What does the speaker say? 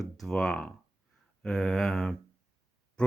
2.